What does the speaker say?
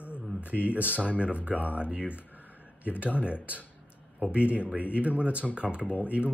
the assignment of God. You've done it obediently, even when it's uncomfortable, even